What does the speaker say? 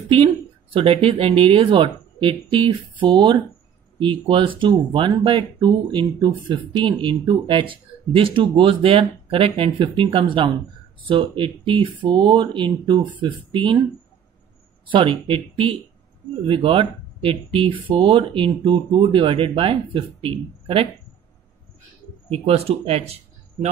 15. So that is, and area is what? 84 equals to 1 by 2 into 15 into h. This 2 goes there, correct, and 15 comes down. So 84 into 15, sorry, 80, we got 84 into 2 divided by 15, correct, equals to h.